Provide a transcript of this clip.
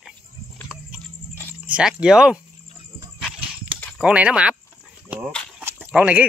Sát vô. Con này nó mập. Được. Con này cái.